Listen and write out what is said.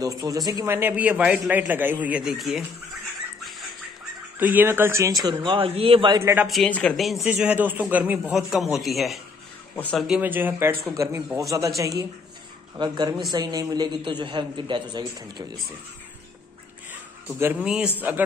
दोस्तों। जैसे कि मैंने अभी ये वाइट लाइट लगाई हुई है, देखिए, तो ये मैं कल चेंज करूंगा। ये वाइट लाइट आप चेंज कर दें, इनसे जो है दोस्तों गर्मी बहुत कम होती है और सर्दियों में जो है पेट्स को गर्मी बहुत ज़्यादा चाहिए। अगर गर्मी सही नहीं मिलेगी तो जो है उनकी डेथ हो जाएगी ठंड की वजह से। तो गर्मी अगर